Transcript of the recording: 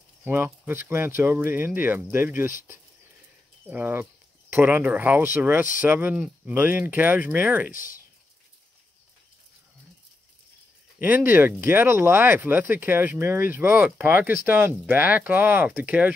Well, let's glance over to India. They've just put under house arrest 7 million Kashmiris. India, get a life. Let the Kashmiris vote. Pakistan, back off. The